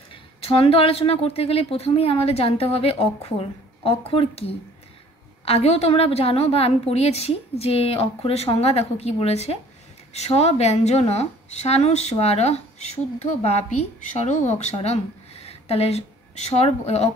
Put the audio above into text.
ছন্দ আলোচনা করতে গেলে প্রথমেই আমাদের জানতে হবে অক্ষর। অক্ষর কি? আগেও তোমরা জানো বা আমি পড়িয়েছি যে অক্ষরের সংজ্ঞা দেখো কি বলেছে, সব্যঞ্জন সানুস্বার শুদ্ধ বাপি স্বর অক্ষরম। তাহলে